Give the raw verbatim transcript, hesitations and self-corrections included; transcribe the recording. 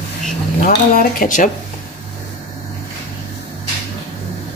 Not a lot of ketchup.